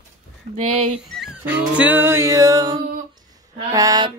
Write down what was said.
Day to you. Happy.